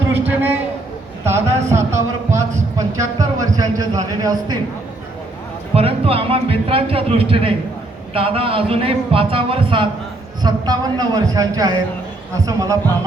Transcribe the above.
दृष्टीने दादा सातावर पाच 75 वर्षांचे झालेले असतील, परंतु आम्हा मित्रांच्या दृष्टीने दादा अजूनही पाचावर सात 57 वर्षांचे आहेत असं मला.